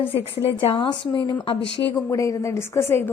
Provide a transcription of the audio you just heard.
6 ജാസ്മിനും അഭിഷേകും കൂടെ ഇരുന്ന് ഡിസ്കസ് ചെയ്തു.